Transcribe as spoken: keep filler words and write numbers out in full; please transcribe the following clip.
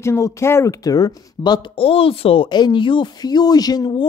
Character, but also a new fusion.